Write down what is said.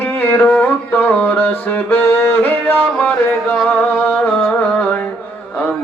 উত্তর আসবে আমার গায়। আমি।